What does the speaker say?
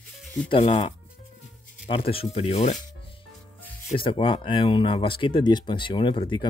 Tutta la parte superiore, questa qua è una vaschetta di espansione praticamente.